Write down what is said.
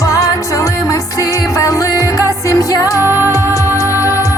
Бачили ми всі велика сім'я.